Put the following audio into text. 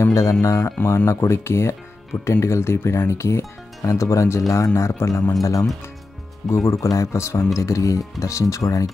ఏం లేదన్నా, మా అన్న కొడుక్కి పుట్టెంటుకలు తీపించడానికి అనంతపురం జిల్లా నార్పల మండలం గూగుడు కుళాయప్ప స్వామి దగ్గరికి దర్శించుకోవడానికి.